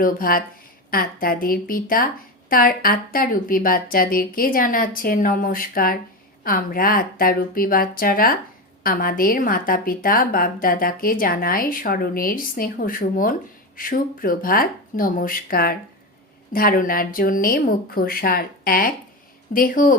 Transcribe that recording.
প্রভাত। আত্মাদের পিতা তার আত্মারূপী বাচ্চাদেরকে জানাচ্ছেন নমস্কার। আমরা আত্মারূপী বাচ্চারা আমাদের মাতা পিতা বাপদাদাকে জানাই স্মরণের স্নেহ সুমন সুপ্রভাত নমস্কার। ধারণার জন্যে মুখ্য সার ১, দেহ।